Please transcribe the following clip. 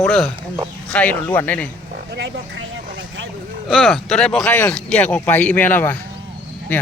เด้อ ไข่ล้วนๆ ได้นี่ ตัวใดบ่ไข่เอาก็ได้ไข่บ่ เออ ตัวใดบ่ไข่ก็แยกออกไป อีแม่เราว่ะ